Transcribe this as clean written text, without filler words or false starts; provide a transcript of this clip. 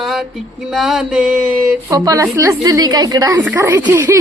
टिकनाने. पप्पाला लस दिली काय डान्स करायची.